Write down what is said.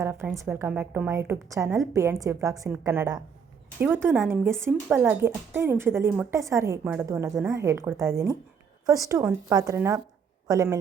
Friends, welcome back to my YouTube channel P&C Vlogs in Kannada. ಇವತ್ತು ನಾನು ನಿಮಗೆ ಸಿಂಪಲ್ಲಾಗಿ 10 ನಿಮಿಷದಲ್ಲಿ ಮೊಟ್ಟೆ ಸಾರು ಹೇಗೆ ಮಾಡೋದು ಅನ್ನೋದನ್ನು ಹೇಳ್ಕೊಡ್ತಾ ಇದ್ದೀನಿ. ಫಸ್ಟು ಒಂದು ಪಾತ್ರೆನ ಒಲೆ ಮೇಲೆ.